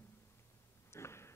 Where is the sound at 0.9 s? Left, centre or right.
Left.